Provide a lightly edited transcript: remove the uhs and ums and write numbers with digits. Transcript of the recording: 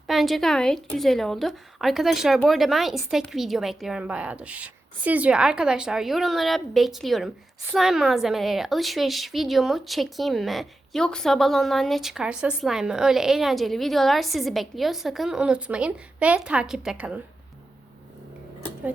Bence gayet güzel oldu. Arkadaşlar, bu arada ben istek video bekliyorum bayağıdır. Sizce arkadaşlar, yorumlara bekliyorum. Slime malzemeleri alışveriş videomu çekeyim mi? Yoksa balondan ne çıkarsa slime mı? Öyle eğlenceli videolar sizi bekliyor. Sakın unutmayın ve takipte kalın. Evet.